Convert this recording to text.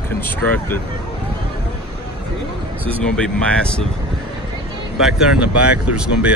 Constructed. This is going to be massive. Back there in the back, there's going to be